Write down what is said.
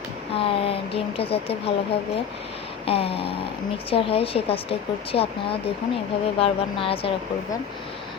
আর ডিমটা যাতে ভালোভাবে মিক্সচার হয় সে কাজটাই করছি। আপনারা দেখুন, এভাবে বারবার নাড়াচাড়া করবেন।